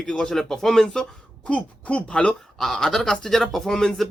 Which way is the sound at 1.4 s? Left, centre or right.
Left.